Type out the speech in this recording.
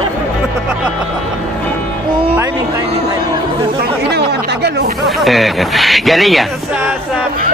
Timing, timing, timing. Putang ina, oh, ang tagal oh. Galing ah.